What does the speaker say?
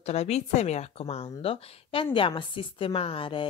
La pizza, mi raccomando, e andiamo a sistemare.